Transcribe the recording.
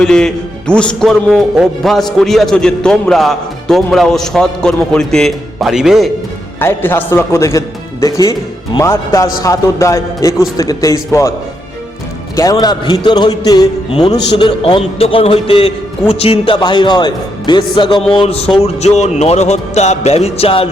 হইলে দুষ্কর্ম অভ্যাস করিয়াছ যে তোমরাও সৎকর্ম করিতে পারিবে। আরেকটি শাস্ত্রবাক্য দেখি, মার্ক তার 7 অধ্যায় 21 থেকে 23 পদ। কেননা ভিতর হইতে মনুষ্যদের অন্তঃকরণ হইতে কুচিন্তা বাহির হয়, বেশ্যাগমন, শৌর্য, নরহত্যা, ব্যভিচার,